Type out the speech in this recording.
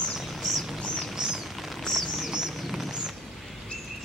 (no speech)